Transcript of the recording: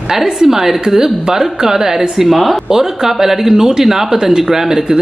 அரிசிமா இருக்குது, வறுக்காத அரிசிமா ஒரு cup இல்லாட்டிக்கு 145 gram இருக்குது.